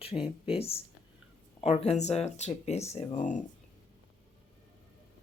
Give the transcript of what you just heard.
Three piece, organza three piece এবং।